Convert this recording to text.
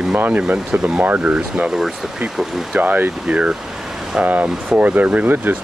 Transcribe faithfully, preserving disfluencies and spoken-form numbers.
Monument to the martyrs, in other words, the people who died here um, for their religious.